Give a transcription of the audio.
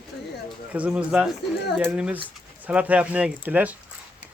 Kızımızla gelinimiz salata yapmaya gittiler.